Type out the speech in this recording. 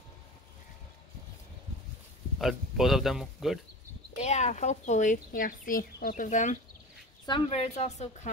Are both of them good? Yeah, hopefully. Yeah, see, both of them. Some birds also come.